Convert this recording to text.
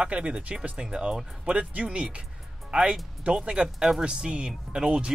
Not going to be the cheapest thing to own, but it's unique. I don't think I've ever seen an old